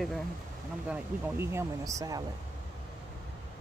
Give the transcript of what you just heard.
And we're gonna eat him in a salad.